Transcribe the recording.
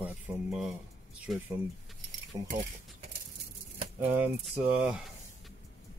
From straight from Halfords. And.